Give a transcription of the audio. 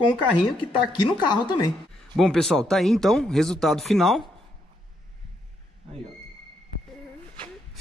Com o carrinho que tá aqui no carro também. Bom, pessoal, tá aí então, resultado final. Aí, ó.